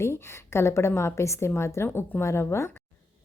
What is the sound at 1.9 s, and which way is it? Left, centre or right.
Speech, left.